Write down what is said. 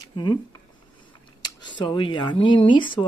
So yummy, miswa.